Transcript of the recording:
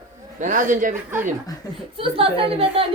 Ben az önce bittiydim. Sus lan seni benden.